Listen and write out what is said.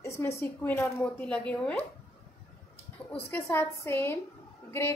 इसमें सीक्विन और मोती लगे हुए हैं। उसके साथ सेम ग्रे।